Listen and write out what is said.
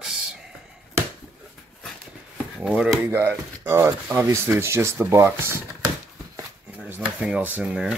What do we got? Oh, obviously it's just the box. There's nothing else in there.